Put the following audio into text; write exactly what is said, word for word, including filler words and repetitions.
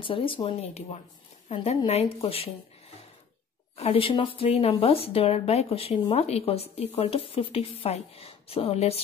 Answer is one eighty-one. And then ninth question. Addition of three numbers divided by question mark equals equal to fifty-five. So let's